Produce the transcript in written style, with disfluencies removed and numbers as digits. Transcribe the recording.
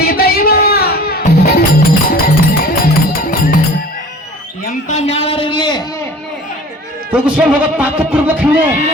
ದೈವ. ಎಂತ ಮ್ಯಾಳಾರಿರ್ಲಿ, ತೂಗಿಸ್ಕೊಂಡು ಹೋಗೋ ತಾಕತ್ ಇರ್ಬೇಕು ಹಂಗೆ.